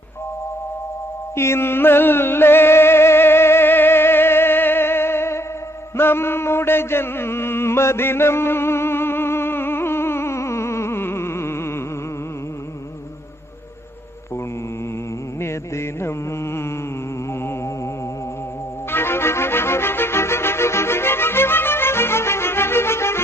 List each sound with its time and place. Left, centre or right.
1.4 s music: left
15.4 s music: left
18.9 s music: left